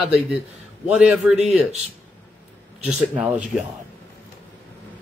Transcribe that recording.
They did, whatever it is. Just acknowledge God.